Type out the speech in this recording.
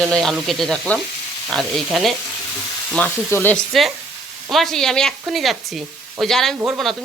জন্য আলু কেটে রাখলাম। আর এইখানে মাসি চলে এসছে। মাসি আমি এক্ষুনি যাচ্ছি, ওই যার আমি ভরবো না, তুমি।